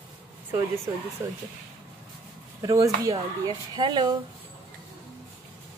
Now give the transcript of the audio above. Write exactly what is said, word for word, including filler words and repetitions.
सो जा सो जा सो जा। रोज़ भी आ गई है। हेलो।